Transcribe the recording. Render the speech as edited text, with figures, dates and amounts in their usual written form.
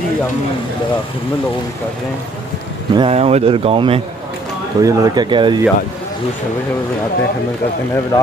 हम ज़रा खिदमत लोगों की कर रहे हैं। मैं आया हूँ इधर गांव में, तो ये लड़का कह रहा है जी आज शरबत शरबत बनाते हैं, खिदमत करते हैं। मेरा।